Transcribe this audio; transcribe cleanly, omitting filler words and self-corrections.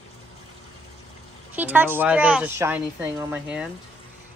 He touched I don't know why there's a shiny thing on my hand.